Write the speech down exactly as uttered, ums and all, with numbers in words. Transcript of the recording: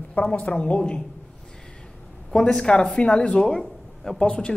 Para mostrar um loading. Quando esse cara finalizou, eu posso utilizar.